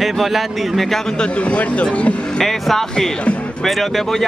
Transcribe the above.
Es volátil, me cago en todos tus muertos. Es ágil, pero te voy a